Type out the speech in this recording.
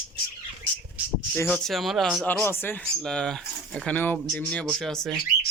এই হচ্ছে আমার আরও আছে, এখানেও ডিম নিয়ে বসে আছে।